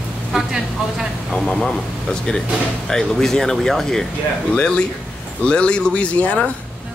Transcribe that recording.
Talk to him all the time. Oh, my mama. Let's get it. Hey, Louisiana, we out here. Yeah. Lily, Louisiana?